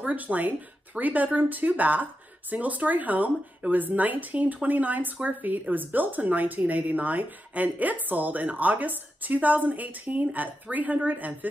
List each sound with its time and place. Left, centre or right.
0.0 s speech: right